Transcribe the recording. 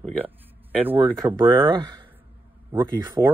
We got Edward Cabrera, rookie 4.